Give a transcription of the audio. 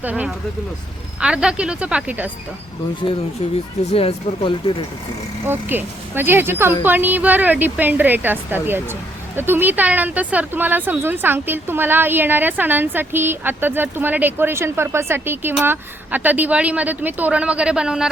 हे? अर्धा किलो असतं. अर्धा किलोचं पाकिट असतं. 200, 220, जसे as per quality rate असतो. ओके, म्हणजे ह्याची कंपनीवर डिपेंड रेट असतात याचे. तर तुम्ही इथं आल्यानंतर सर तुम्हाला समजून सांगतील. तुम्हाला येणाऱ्या सणांसाठी, आता जर तुम्हाला डेकोरेशन पर्पजसाठी किंवा आता दिवाळीमध्ये तुम्ही तोरण वगैरे बनवणार.